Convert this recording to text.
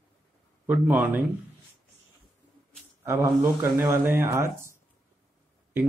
Good morning. अब हम लोग करने वाले हैं आज।